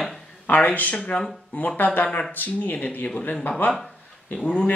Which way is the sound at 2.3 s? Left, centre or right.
Left.